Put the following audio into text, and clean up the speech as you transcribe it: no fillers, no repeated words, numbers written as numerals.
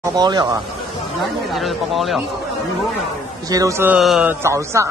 包包料啊，这些都是包包料，这些都是早上。